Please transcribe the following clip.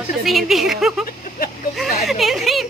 Kasi hindi.